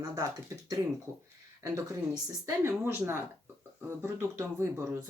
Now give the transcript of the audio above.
Надати підтримку ендокринній системі можна продуктом вибору.